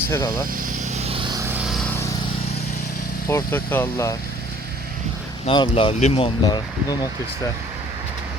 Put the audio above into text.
Seralar. Portakallar, narlar, limonlar, domatesler.